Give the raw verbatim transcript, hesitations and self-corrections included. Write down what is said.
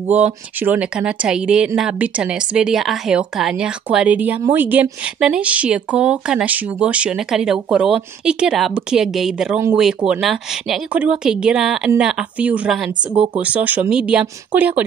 Cironekana ta irĩ na bitterness rĩrĩa aheo kanya kwarĩria mũingĩ, na nĩ ciĩko kana ciugo cionekanire gũkorwo ikĩrub Kiengei the wrong way, kuona nĩ agĩkorirwo akĩingĩra na a few rants gũkũ social media kũrĩa.